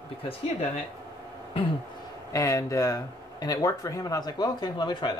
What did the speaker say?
Because he had done it, and it worked for him, and I was like, well, okay, let me try that.